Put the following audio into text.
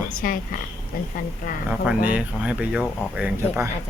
ใช่ค่ะเป็นฟันกราม แล้วฟันนี้เขาให้ไปโยกออกเองใช่ปะ เด็กอาจจะ